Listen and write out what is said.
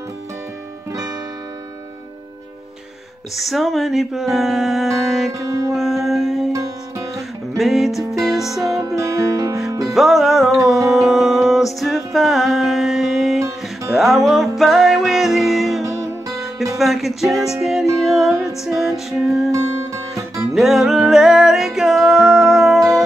There's so many black and whites made to feel so blue. We've all got our wars to fight. I won't fight with you if I could just get your attention and never let it go.